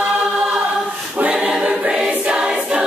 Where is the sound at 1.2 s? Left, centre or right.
Centre.